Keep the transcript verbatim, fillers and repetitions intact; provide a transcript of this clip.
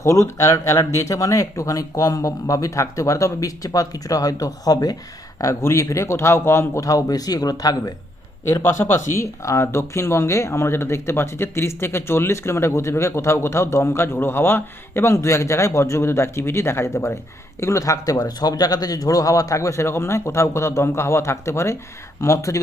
হলুদ alert alert দিয়েছে, মানে একটুখানি কমভাবেই থাকতে পারে, তবে বৃষ্টিপাত কিছুটা হয়তো হবে, ঘুরিয়ে ফিরে, কোথাও কম কোথাও বেশি, এগুলো থাকবে। এর পাশাপাশি দক্ষিণবঙ্গে আমরা যেটা দেখতে পাচ্ছি যে তিরিশ থেকে চল্লিশ কিলোমিটার গতিবেগে কোথাও কোথাও দমকা ঝোড়ো হাওয়া এবং দু এক জায়গায় বজ্রবিদ্যুৎ অ্যাক্টিভিটি দেখা যেতে পারে, এগুলো থাকতে পারে। সব জায়গাতে যে ঝোড়ো হাওয়া থাকবে সেরকম নয়, কোথাও কোথাও দমকা হাওয়া থাকতে পারে। মৎস্যজীবী।